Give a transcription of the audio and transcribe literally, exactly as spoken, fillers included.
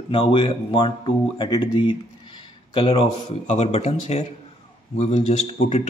Now we want to edit the color of our buttons here. We will just put it